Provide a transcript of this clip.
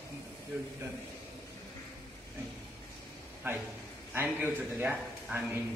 You're done. Thank you. Hi, I am Keyur Chotalia. I am in